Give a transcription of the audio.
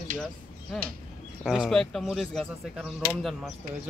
গাছ, হ্যাঁ, বেশ কয়েকটা মরিচ গাছ আছে, কারণ রমজান মাস তো এই।